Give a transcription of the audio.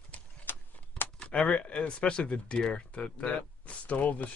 Especially the deer that stole the